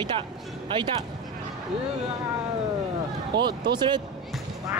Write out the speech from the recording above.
いた開いた。うわ。お、どうする。